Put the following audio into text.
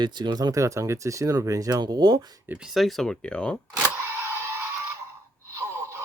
지금 상태가 장개츠 신으로 변신한 거고, 필살기 써볼게요.